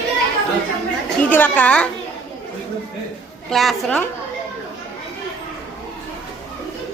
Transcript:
ఇది ఒక class room.